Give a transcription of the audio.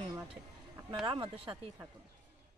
মাঠে। আপনারা আমাদের সাথেই থাকুন।